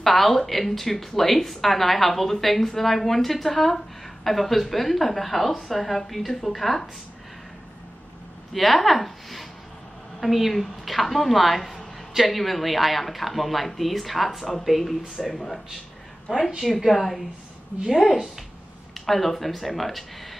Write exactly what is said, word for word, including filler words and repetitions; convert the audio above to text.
Fell into place and I have all the things that I wanted to have. I have a husband, I have a house, I have beautiful cats. Yeah. I mean, cat mom life. Genuinely, I am a cat mom. Like, these cats are babied so much. Aren't you guys? Yes. I love them so much.